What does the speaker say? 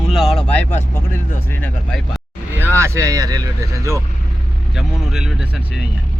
વાળો બાયપાસ પકડી લીધો, શ્રીનગર બાયપાસ. એ આ છે અહીંયા રેલવે સ્ટેશન. જો, જમ્મુનું રેલવે સ્ટેશન છે અહીંયા.